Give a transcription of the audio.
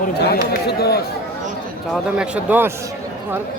চাওয়া দাম 110। আর।